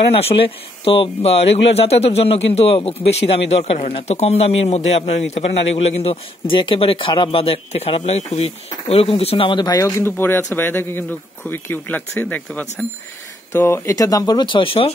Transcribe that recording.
পারেন। আসলে তো রেগুলার যাতায়াতের জন্য কিন্তু বেশি দামি দরকার হয় না, তো কম দামির মধ্যে আপনারা নিতে পারেন। আর এগুলো কিন্তু যে একেবারে খারাপ বা দেখতে খারাপ লাগে খুবই ওইরকম কিছু না। আমাদের ভাইয়াও কিন্তু পরে আছে, ভাইয়াদেরকে কিন্তু খুবই কিউট লাগছে, দেখতে পাচ্ছেন। তো এটার দাম পড়বে 600।